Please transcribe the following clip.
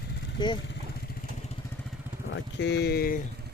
Okay. Okey.